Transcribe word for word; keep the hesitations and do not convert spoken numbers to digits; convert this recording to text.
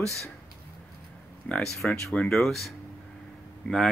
Nice French windows. Nice.